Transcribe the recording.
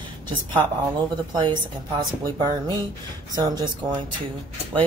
Just pop all over the place and possibly burn me. So I'm just going to lay